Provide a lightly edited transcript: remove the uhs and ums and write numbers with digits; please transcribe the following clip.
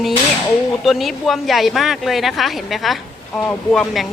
นี้โอ้ตัวนี้บวมใหญ่มากเลยนะคะ เห็นไหมคะอ๋อบวมอย่าง